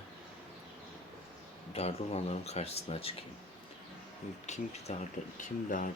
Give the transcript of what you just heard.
Derdi olanların karşısına çıkayım. Kim derdi